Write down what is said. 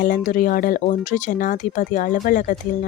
கலந்துரையாடல் ஒன்று ஜனாதிபதி அலுவலகத்தில்.